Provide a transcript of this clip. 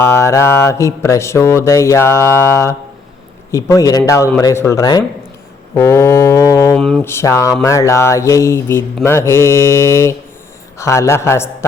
வாராகி பிரசோதயா. இப்போ இரண்டாவது முறை சொல்கிறேன். ஓம் ஷாமளாயை வித்மஹே ஹலஹஸ்தாயை.